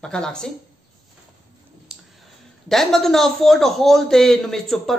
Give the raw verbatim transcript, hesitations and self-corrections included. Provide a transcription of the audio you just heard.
ꯃꯈꯥ ꯂꯥꯛꯁꯤ। Then maduna for the whole day, numit chuppa.